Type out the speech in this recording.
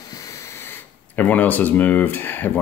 Everyone else has moved.